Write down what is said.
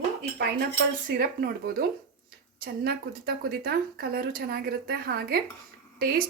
ಈ pineapple syrup ನೋಡ್ಬೋದು, ಚೆನ್ನಾಗಿ ಕುದಿತಾ ಕುದಿತಾ ಕಲರು ಚೆನ್ನಾಗಿರುತ್ತೆ, ಹಾಗೆ ಟೇಸ್ಟ್.